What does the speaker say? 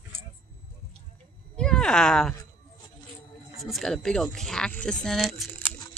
Yeah. This one's got a big old cactus in it.